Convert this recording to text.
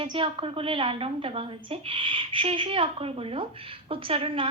যে অক্ষরগুলো লাল রং দেওয়া হয়েছে সেই সেই অক্ষরগুলো উচ্চারণ না।